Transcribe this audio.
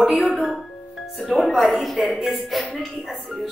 What do you do? So don't worry, there is definitely a solution.